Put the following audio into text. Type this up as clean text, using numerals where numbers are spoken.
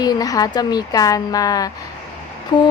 นะคะจะมีการมา พู